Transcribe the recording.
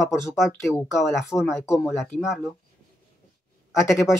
Por su parte buscaba la forma de cómo lastimarlo, hasta que